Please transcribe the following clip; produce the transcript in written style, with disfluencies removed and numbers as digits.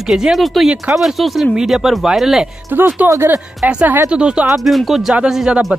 जी हाँ दोस्तों, ये खबर सोशल मीडिया पर वायरल है। तो दोस्तों अगर ऐसा है तो दोस्तों आप भी उनको ज़्यादा से ज़्यादा।